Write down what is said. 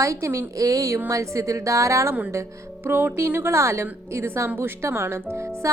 Vitamin എയും മത്സ്യത്തിൽ ധാരാളമുണ്ട്. പ്രോട്ടീനുകളാലും ഇത് സമ്പുഷ്ടമാണ്.